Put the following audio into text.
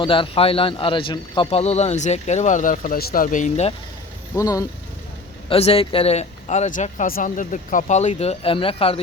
Model Highline aracın kapalı olan özellikleri vardı arkadaşlar beyinde. Bunun özellikleri araca kazandırdık, kapalıydı. Emre kardeş.